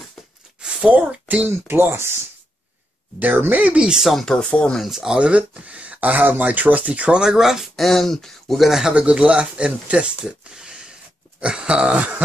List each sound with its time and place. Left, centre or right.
0.6 s a sound: centre
0.9 s speech: right
1.5 s speech: right
3.2 s speech: right
3.7 s speech: centre
4.2 s speech: centre
4.7 s speech: centre
5.2 s speech: right
7.2 s speech: centre
7.7 s speech: centre
8.5 s speech: centre
8.9 s speech: right